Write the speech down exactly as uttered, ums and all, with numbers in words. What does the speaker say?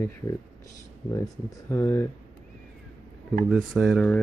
Make sure it's nice and tight. Go this side already.